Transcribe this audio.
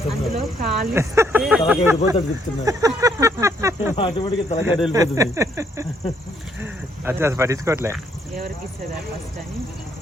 అందులో కాలు తలకాయ వెళ్ళిపోతాడు చెప్తున్నారు. ఆటోమేటిక్గా తలకాయ వెళ్ళిపోతుంది. అది అసలు పట్టించుకోవట్లే. ఎవరికి ఇస్తుందా ఫస్ట్ అని.